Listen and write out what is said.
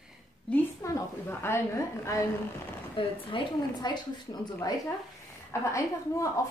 Liest man auch überall, ne? In allen Zeitungen, Zeitschriften und so weiter. Aber einfach nur auf